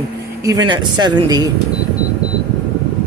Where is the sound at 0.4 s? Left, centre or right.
Centre.